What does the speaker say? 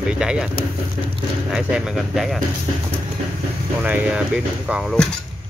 Bị cháy rồi, nãy xem màn hình cháy rồi. Con này pin cũng còn luôn.